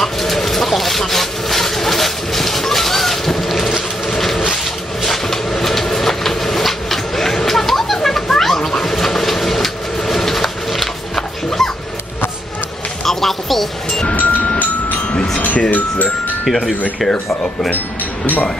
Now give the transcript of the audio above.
As you guys can see. These kids, he don't even care about opening. Where's my